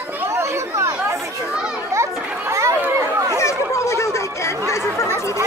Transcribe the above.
You guys can probably go again. You guys are from the TV.